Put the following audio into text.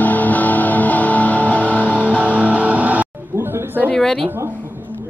Seid ihr ready?